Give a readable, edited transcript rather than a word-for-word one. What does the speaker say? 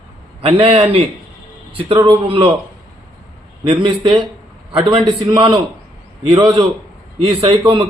అన్యాయాన్ని చిత్రరూపంలో నిర్మిస్తే అటువంటి సినిమాను ఈరోజు ఈ సైకో.